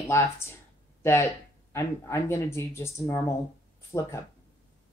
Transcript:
Left that I'm going to do just a normal flip cup.